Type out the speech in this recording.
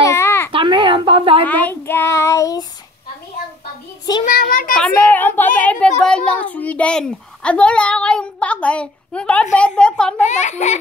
Kami ang pabebe. Hi guys. Kami ang pabebe. Si Mama kasi. Kami ang pabebe girl ng Sweden. At wala kayong pake. Pabebe kami sa Sweden.